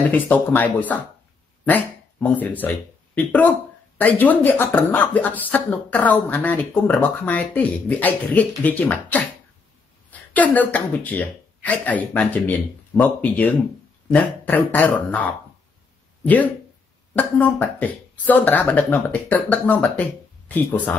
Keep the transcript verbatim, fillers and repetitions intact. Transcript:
មានស្តូបខ្មែរមួយសោះណា ម៉ុងស៊ីរិនសុយ ពីព្រោះតែយួនវាអត់រណប វាអត់ស្ថិតនៅក្រោមអាណានិគមរបស់ខ្មែរទេ វាឯករាជ្យ វាជាម្ចាស់។ ចុះនៅកម្ពុជាហេតុអីបានជាមានមកពីយើងណាត្រូវតែរណប យើងដឹកនាំប្រទេស សូនតារាបើដឹកនាំប្រទេស ត្រូវដឹកនាំប្រទេសធីកុសល។